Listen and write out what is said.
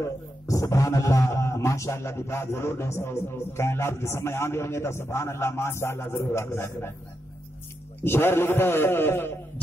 سبحان اللہ، ماشاءاللہ دی داد ضرور ݙیسو۔ کہیں لفظ دی سمجھ آندی ونڄے تاں سبحان اللہ، ماشاءاللہ ضرور آکھݨا ہے۔ شعر لکھدا ہے۔